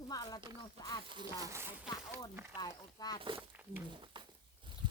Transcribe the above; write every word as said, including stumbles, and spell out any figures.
มาละเป็นโนสะอาดกีฬาไอ้ตาโอนไปโอกาส.